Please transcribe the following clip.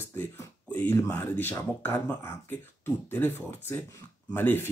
Il mare, diciamo, calma anche tutte le forze malefiche.